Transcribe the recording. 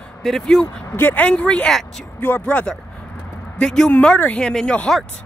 That if you get angry at your brother, that you murder him in your heart.